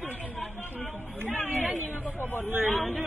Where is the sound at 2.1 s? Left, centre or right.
Left.